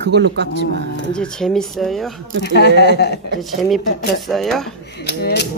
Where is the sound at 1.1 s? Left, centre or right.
Centre.